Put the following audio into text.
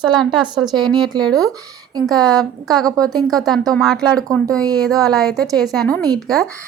అంటే అస్సలు చేయనీయట్లేడు. ఇంకా కాకపోతే ఇంకా తనతో మాట్లాడుకుంటూ ఏదో అలా అయితే చేశాను నీట్గా.